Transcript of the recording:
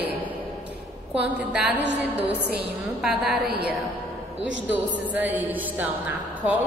Quantidades de doce em uma padaria. Os doces aí estão na